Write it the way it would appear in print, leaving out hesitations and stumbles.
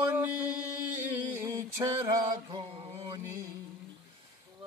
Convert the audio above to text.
Chera goni.